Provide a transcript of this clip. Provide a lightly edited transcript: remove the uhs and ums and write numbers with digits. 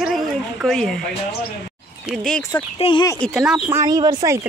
रही है कि कोई है। ये देख सकते हैं इतना पानी बरसा, इतना।